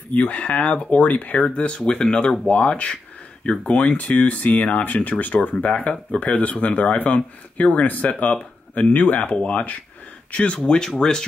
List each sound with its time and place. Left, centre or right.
0.1 s speech: left
1.4 s speech: left